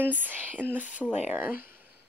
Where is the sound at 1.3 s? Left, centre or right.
Right.